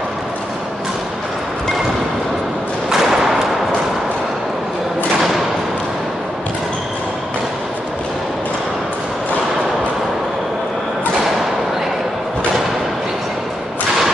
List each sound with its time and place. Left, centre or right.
2.9 s thump: centre